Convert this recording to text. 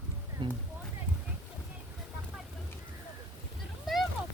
ம்.